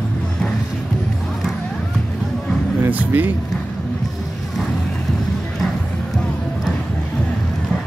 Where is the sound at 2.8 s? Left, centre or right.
Right.